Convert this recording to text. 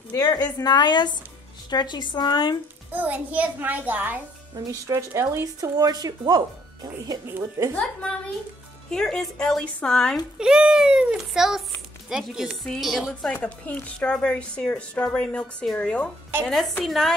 There is Nyiah's stretchy slime. Ooh, and here's my guys. Let me stretch Ellie's towards you. Whoa, Ellie hit me with this. Look, Mommy. Here is Ellie's slime. Ooh, it's so sticky. As you can see, it looks like a pink strawberry milk cereal. And let's see